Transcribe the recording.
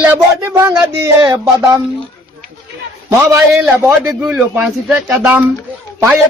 Body ভাঙা দিয়ে বাদাম, মোবাইল বডি গুলো 5 টাকা দাম। পায়ে।